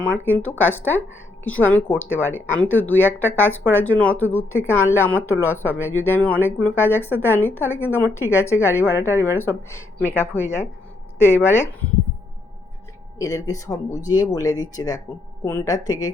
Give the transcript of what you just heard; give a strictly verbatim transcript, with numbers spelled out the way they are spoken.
আমার কিন্তু কাজটা কিছু আমি করতে পারি। আমি তো দুই একটা কাজ করার জন্য অত দূর থেকে আনলে আমার তো লস হবে। যদি আমি অনেকগুলো কাজ একসাথে আনি তাহলে কিন্তু আমার ঠিক আছে, গাড়ি ভাড়া টাড়ি ভাড়া সব মেক আপ হয়ে যায়। তো এবারে এদেরকে সব বুঝিয়ে বলে দিচ্ছে, দেখো কোনটার থেকে।